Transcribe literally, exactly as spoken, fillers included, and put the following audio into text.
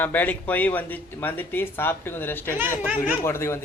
வேலைக்கு போய் வந்துட்டு வந்துட்டு சாப்பிட்டு கொஞ்சம் ரெஸ்ட் எடுத்து இப்போ வீடியோ போடுறதுக்கு வந்து.